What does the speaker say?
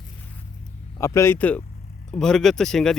आपल्याला इथं भरगच्च शेंगा.